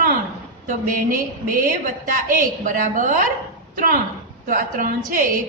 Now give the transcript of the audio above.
3. તો 2 ને 2 વત્તા 1 બરાબર 3. તો આ 3 છે એ.